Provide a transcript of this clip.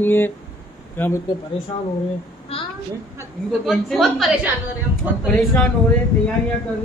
नहीं है कि हम इतने परेशान हो रहे हैं। हाँ, इनको टेंशन बहुत परेशान हो रहे हैं हम, बहुत परेशान हो रहे हैं, तैयारियां कर।